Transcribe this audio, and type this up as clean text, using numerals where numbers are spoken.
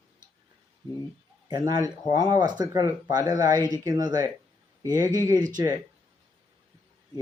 എന്നാൽ ഹോമവസ്തുക്കൾ പലതായിരിക്കുന്നത് ഏകീകരിച്ച്.